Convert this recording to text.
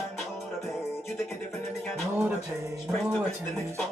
Know the pain. You think it different than me, I know the pain, know I change.